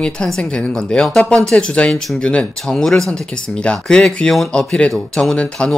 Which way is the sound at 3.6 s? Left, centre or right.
Centre.